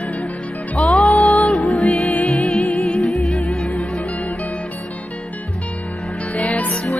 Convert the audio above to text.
Always. That's when.